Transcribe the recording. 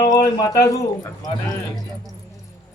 વાળી માતા છું.